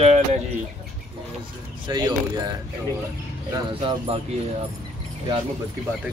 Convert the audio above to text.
चले जी। सही हो गया है। तो राणा साहब, बाकी आप प्यार मोहब्बत की बातें।